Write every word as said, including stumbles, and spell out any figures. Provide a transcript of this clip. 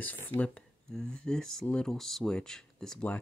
Just flip this little switch, this black.